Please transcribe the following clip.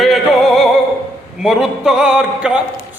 తేజో మరుత్తార్క.